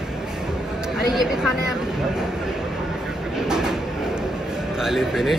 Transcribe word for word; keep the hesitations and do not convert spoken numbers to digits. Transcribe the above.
अरे ये भी खाना है अभी। थाली फिनिश।